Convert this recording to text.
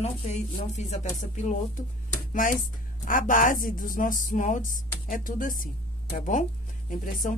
Não fiz a peça piloto, mas a base dos nossos moldes é tudo assim, tá bom? Impressão.